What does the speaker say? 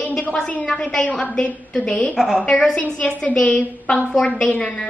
Hindi ko kasi nakita yung update today. Oo. Pero since yesterday, pang fourth day na.